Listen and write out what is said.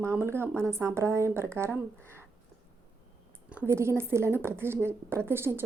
మామూలుగా మన సాంప్రదాయం ప్రకారం విరిగిన శిలను ప్రతిష్ఠించ.